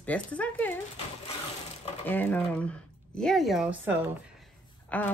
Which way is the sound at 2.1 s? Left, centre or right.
Centre.